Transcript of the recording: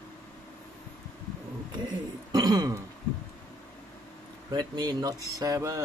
Okay. Redmi Note 7.